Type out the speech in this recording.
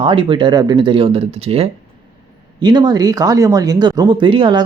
ஆடி போயிட்டாரு அப்படின்னு தெரிய வந்துருந்துச்சு. இந்த மாதிரி காளியம்மாள் எங்க ரொம்ப பெரிய ஆளாக